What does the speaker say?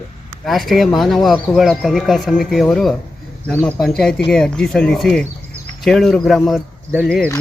ರಾಷ್ಟ್ರೀಯ ಮಾನವ ಹಕ್ಕುಗಳ ತನಿಖಾ ಸಮಿತಿಯವರು ನಮ್ಮ ಪಂಚಾಯತಿಗೆ ಅರ್ಜಿ ಸಲ್ಲಿಸಿ ಚೇಳೂರು ಗ್ರಾಮದಲ್ಲಿ.